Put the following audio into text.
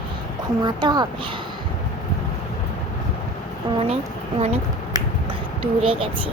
ঘুমাতে হবে। অনেক অনেক দূরে গেছি।